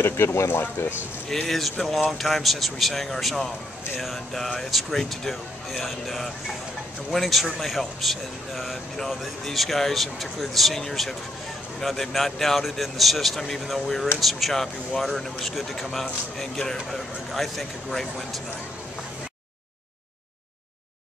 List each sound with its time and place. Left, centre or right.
0.0 s speech: left
0.5 s speech: left
1.3 s speech: centre